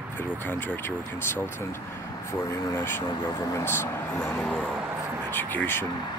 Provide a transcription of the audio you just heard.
Federal contractor or consultant for international governments around the world, from education,